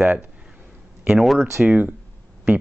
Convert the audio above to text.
That in order to be